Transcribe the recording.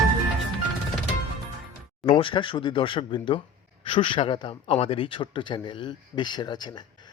নমস্কার সুধী দর্শকবৃন্দ, সুস্বাগতম আমাদের এই ছোট্ট চ্যানেল বিশ্বের রচনা।